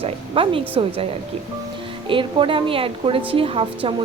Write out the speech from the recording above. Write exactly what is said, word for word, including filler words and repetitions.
যায় বা মিক্স হয়ে যায় আর কি। এরপরে আমি অ্যাড করেছি হাফ চামচ।